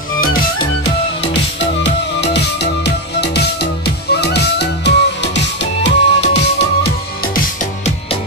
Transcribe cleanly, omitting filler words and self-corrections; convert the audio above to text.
(no speech)